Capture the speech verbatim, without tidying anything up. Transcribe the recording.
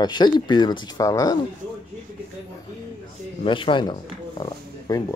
Cheio de pelo, tô te falando. Não mexe mais não. Olha lá, foi embora.